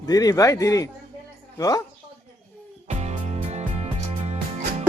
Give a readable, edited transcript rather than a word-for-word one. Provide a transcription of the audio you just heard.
ધીરી ભાઈ, ધીરી હો.